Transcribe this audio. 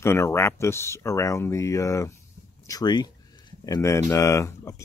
Going to wrap this around the tree and then